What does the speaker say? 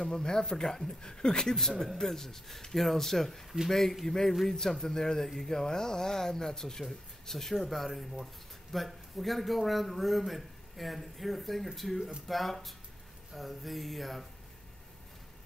Some of them have forgotten who keeps them in business. You know, so you may read something there that you go, oh, I'm not so sure about anymore. But we're going to go around the room and hear a thing or two about the